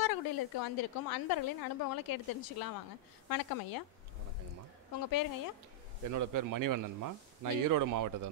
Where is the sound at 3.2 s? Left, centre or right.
Left.